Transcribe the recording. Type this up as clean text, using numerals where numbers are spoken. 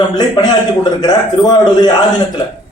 பிள்ளை பணியாற்றி கொண்டிருக்கிறார் திருவாவடுதுறை ஆதீனத்துல.